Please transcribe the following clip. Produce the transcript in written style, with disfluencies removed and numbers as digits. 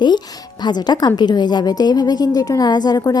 ভাজাটা কমপ্লিট হয়ে যাবে। তো এইভাবে কিন্তু একটু নাড়াচাড়া করে।